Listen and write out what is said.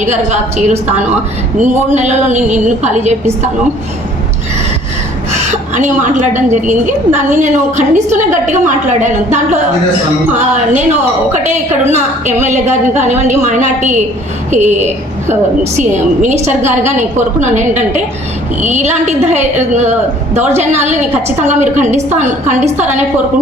వల్గర్గా చీరుస్తాను, 3 నెలల్లో నేను నిన్ను ఖాళీ చేపిస్తాను అని మాట్లాడడం జరిగింది. దాన్ని నేను ఖండిస్తూనే గట్టిగా మాట్లాడాను. దాంట్లో నేను ఒకటే ఇక్కడున్న ఎమ్మెల్యే గారిని కానివ్వండి, మైనార్టీ మినిస్టర్ గారు కానీ కోరుకున్నాను ఏంటంటే, ఇలాంటి దౌర్జన్యాలని ఖచ్చితంగా మీరు ఖండిస్తారనే కోరుకుంటున్నాను.